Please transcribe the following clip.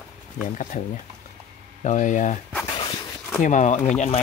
Giờ em cắt thử nha. Rồi khi mà mọi người nhận máy.